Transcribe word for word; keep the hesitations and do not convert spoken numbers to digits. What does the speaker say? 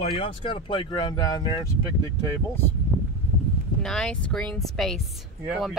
Well, yeah, it's got a playground down there and some picnic tables. Nice green space. Yeah, going.